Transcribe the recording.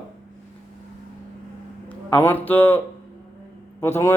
আমার তো প্রথমে।